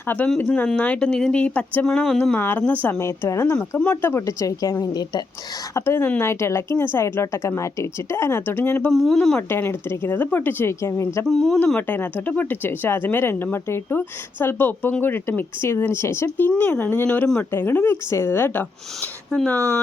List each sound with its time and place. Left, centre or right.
0.3 s speech: centre
3.0 s a woman's voice: left
3.4 s a woman's voice: left
5.7 s a woman's voice: left
8.9 s speech: centre
9.5 s a woman's voice: left
11.3 s speech: centre
11.8 s speech: left
16.6 s speech: left
19.3 s speech: centre